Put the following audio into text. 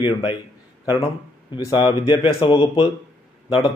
ഉണ്ടായി. കാരണം വിദ്യാഭ്യാസ വകുപ്പ്.